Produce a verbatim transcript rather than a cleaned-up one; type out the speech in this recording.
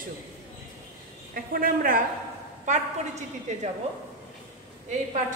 এখন আমরা পাঠ পরিচিতিতে যাব। এই পাঠ।